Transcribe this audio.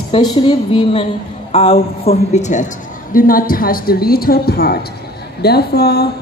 Especially women are prohibited. Do not touch the lethal part. Therefore,